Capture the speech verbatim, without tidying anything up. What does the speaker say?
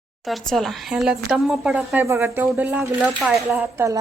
तर चला, ह्याला दम्म पडत नाही बघा, तेवढं लागलं पायाला, हाताला.